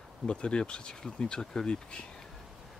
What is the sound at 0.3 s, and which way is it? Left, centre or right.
Speech, centre.